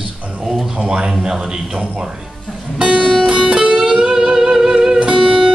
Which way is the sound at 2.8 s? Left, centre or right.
Right.